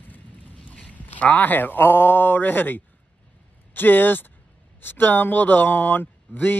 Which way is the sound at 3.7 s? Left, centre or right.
Left.